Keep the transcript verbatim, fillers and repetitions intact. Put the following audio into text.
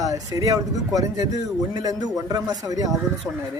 சரியாகிறதுக்கு குறைஞ்சது ஒன்றுலேருந்து ஒன்றரை மாதம் வரையும் ஆகும்னு சொன்னார்.